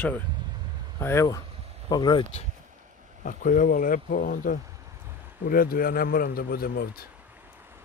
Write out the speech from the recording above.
A evo, pogledajte. Ako je ovo lepo, onda u redu, ja ne moram da budem ovde.